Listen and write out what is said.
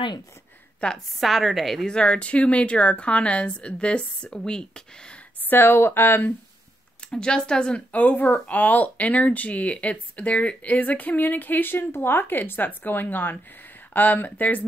9th. That's Saturday. These are our two major arcanas this week. So, just as an overall energy, there is a communication blockage that's going on. There's